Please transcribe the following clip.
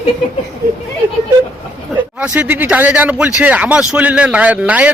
সিদ্দিকি চাচা যান বলছে আমার শরীরে নায়ের।